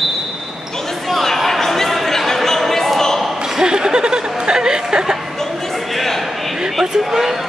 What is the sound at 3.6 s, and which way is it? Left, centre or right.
Chuckle, right.